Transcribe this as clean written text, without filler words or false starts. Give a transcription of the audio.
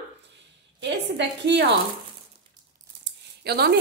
Esse daqui, ó, eu não me